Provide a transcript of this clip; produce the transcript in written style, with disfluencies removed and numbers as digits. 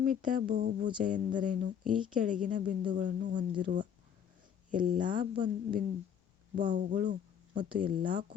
ಸಮ್ಮಿತ ಬಹುಭುಜ ಎಂದರೇನು? ಈ ಕೆಳಗಿನ ಬಿಂದುಗಳನ್ನು ಹೊಂದಿರುವ ಎಲ್ಲ ಬಾಹುಗಳು ಮತ್ತು ಎಲ್ಲ.